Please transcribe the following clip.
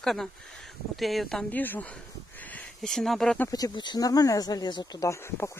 Она. Вот я ее там вижу. Если на обратном пути будет все нормально, я залезу туда покушать.